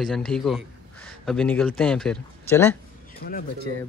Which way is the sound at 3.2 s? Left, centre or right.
Left.